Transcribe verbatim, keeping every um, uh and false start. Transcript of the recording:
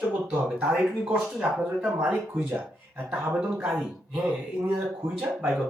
করতে হবে। তার এইটুকুই কষ্ট যে আপনার জন্য একটা মালিক খুঁজা, একটা আবেদনকারী, হ্যাঁ, এই নিয়ে খুঁজা বাই করতে।